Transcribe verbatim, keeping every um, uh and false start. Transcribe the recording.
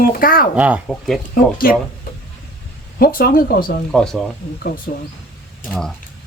หกเก้า อ่า หกเจ็ด หกเจ็ด หกสองคือเก้าสอง เก้าสอง เก้าสอง อ่า